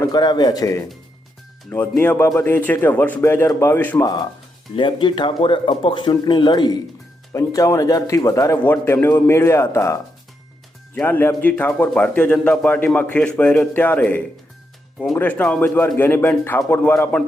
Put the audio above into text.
કરાવ્યા છે. નોંધનીય બાબત એ છે કે વર્ષ 2022માં લેબજી ઠાકોરે અપક્ષ ચૂંટણી લડી 55,000થી વધારે વોટ તેમણે મેળવ્યા હતા. જ્યાં લેબજી ઠાકોર ભારતીય જનતા પાર્ટીમાં ખેસ પહેર્યો, ત્યારે કોંગ્રેસના ઉમેદવાર ગેનીબેન ઠાકોર દ્વારા પણ.